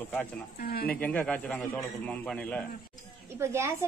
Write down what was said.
காய்ச்சினா இன்னைக்கு எங்க காய்ச்சுறாங்க சோளக்கூழ் மண்பானையில? இப்போ கேஸ்.